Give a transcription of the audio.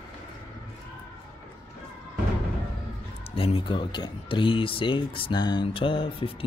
Then we go again. 3, 6, 9, 12, 15.